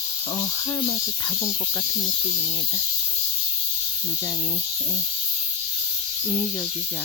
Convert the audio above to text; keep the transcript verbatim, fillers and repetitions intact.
어, 하회마을을 다 본 것 같은 느낌입니다. 굉장히 예, 인위적이지.